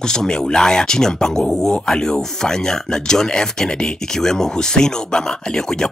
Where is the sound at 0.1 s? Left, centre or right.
Centre.